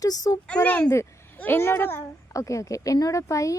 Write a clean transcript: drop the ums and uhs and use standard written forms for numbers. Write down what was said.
சூப்பராக இருந்து. என்னோட ஓகே என்னோட பையன்.